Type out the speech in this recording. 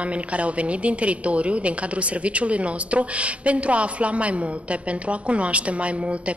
Oameni care au venit din teritoriu, din cadrul serviciului nostru, pentru a afla mai multe, pentru a cunoaște mai multe.